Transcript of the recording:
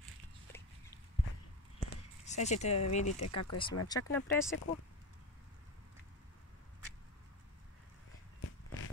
Sad ćete da vidite kako je smrčak na preseku.